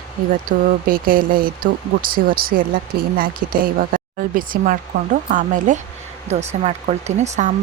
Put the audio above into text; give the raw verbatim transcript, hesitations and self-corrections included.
ಇವತ್ತು ಬೇಗ ಎಲ್ಲ ಎದ್ದು ಗುಡಿಸಿ ಒರೆಸಿ ಎಲ್ಲ ಕ್ಲೀನ್ ಆಗಿದೆ. ಇವಾಗ ಬಿಸಿ ಮಾಡಿಕೊಂಡು ಆಮೇಲೆ ದೋಸೆ ಮಾಡ್ಕೊಳ್ತೀನಿ. ಸಾಂಬಾರು.